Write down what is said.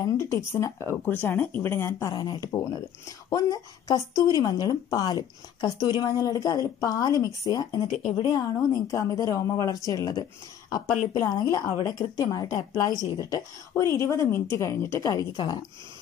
രണ്ട് ടിപ്സിനെ കുറിച്ചാണ് ഇവിടെ ഞാൻ പറയാനായിട്ട് പോകുന്നത്. ഒന്ന്, കസ്തൂരി മഞ്ഞളും പാലും. കസ്തൂരി മഞ്ഞൾ എടുക്കുക, അതിൽ പാല് മിക്സ് ചെയ്യുക. എന്നിട്ട് എവിടെയാണോ നിങ്ങൾക്ക് അമിത രോമ വളർച്ചയുള്ളത്, അപ്പർ ലിപ്പിലാണെങ്കിൽ അവിടെ കൃത്യമായിട്ട് അപ്ലൈ ചെയ്തിട്ട് ഒരു 20 മിനിറ്റ് കഴിഞ്ഞിട്ട് കഴുകിക്കളയാം.